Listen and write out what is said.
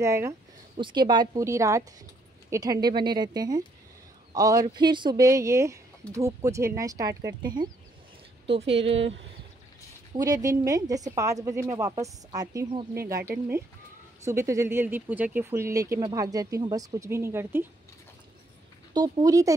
जाएगा। उसके बाद पूरी रात ये ठंडे बने रहते हैं और फिर सुबह ये धूप को झेलना स्टार्ट करते हैं। तो फिर पूरे दिन में जैसे 5 बजे मैं वापस आती हूँ अपने गार्डन में, सुबह तो जल्दी जल्दी पूजा के फूल लेके मैं भाग जाती हूँ, बस कुछ भी नहीं करती। तो पूरी।